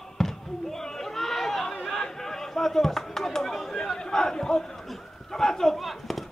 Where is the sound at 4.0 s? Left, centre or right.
Centre.